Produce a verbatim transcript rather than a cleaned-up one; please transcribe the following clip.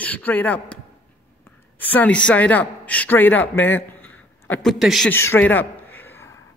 Straight up. Sunny side up. Straight up, man. I put that shit straight up.